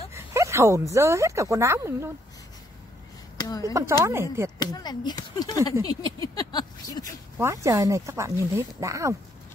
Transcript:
Hết hồn, dơ hết cả quần áo mình luôn. Trời cái con chó này thiệt tình. Nó làm gì? Quá trời này, các bạn nhìn thấy đã không?